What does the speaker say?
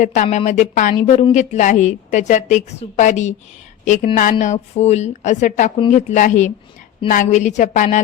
तांब्यामध्ये पाणी भरून घेतलं आहे. त्याच्यात एक सुपारी, एक नाणं, फूल असं टाकून घेतलं आहे. नागवेलीच्या पानाला.